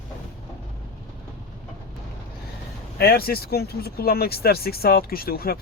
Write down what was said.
Eğer sesli komutumuzu kullanmak istersek sağ alt köşede ufak.